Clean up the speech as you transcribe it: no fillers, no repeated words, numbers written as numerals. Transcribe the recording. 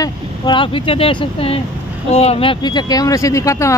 और आप पीछे देख सकते हैं, और मैं पीछे कैमरे से दिखाता हूँ।